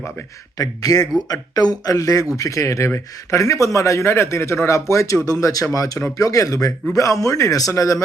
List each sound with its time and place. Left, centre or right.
0.6 s a man's voice: left